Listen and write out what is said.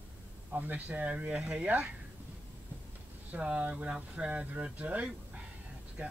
On this area here. So without further ado, let's get